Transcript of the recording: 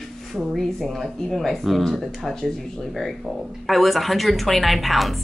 Freezing, like even my skin to the touch is usually very cold. I was 129 pounds.